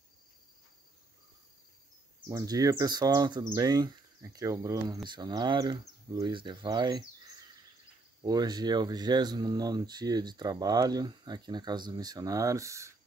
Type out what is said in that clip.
Bom dia, pessoal, tudo bem? Aqui é o Bruno, missionário, Luiz Devai. Hoje é o 29º dia de trabalho aqui na Casa dos Missionários.